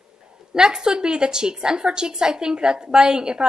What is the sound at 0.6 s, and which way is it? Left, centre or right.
A woman's voice, centre.